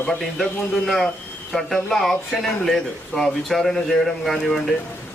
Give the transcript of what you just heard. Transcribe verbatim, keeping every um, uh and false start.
But ఇంతకుముందు ఉన్న చట్టంలో ఆప్షన్ ఏం లేదు. సో ఆ విచారణ చేయడం కానివ్వండి.